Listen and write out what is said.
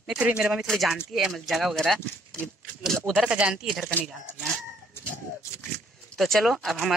नहीं, फिर भी मेरी मम्मी थोड़ी जानती है मतलब जगह वगैरह, मतलब उधर का जानती है, इधर का नहीं जानती है। तो चलो अब हमारा।